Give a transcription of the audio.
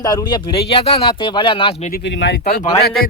દારૂડિયા ભીડાઈ ગયા હતા ના તે ભલે નાશ મેલી પીરી મારી તન ભળાઈ.